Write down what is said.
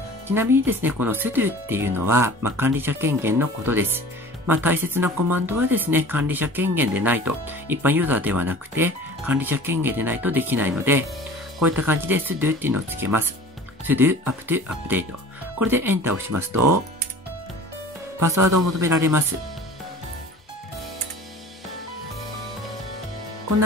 ちなみにですね、この sudo っていうのは、管理者権限のことです。大切なコマンドはですね、管理者権限でないと、一般ユーザーではなくて、管理者権限でないとできないので、こういった感じで sudo っていうのをつけます。sudo apt update。これで Enter をしますと、パスワードを求められます。こんな